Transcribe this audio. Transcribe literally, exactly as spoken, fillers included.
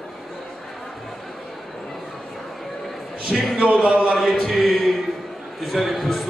Şimdi o dağlar yetim, üzeri puslu.